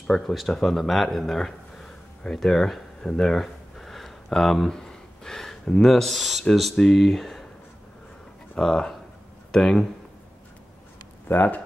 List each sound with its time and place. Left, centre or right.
0.3 s speech: centre
3.0 s a sound: centre
6.5 s speech: centre
8.5 s speech: centre
11.2 s speech: left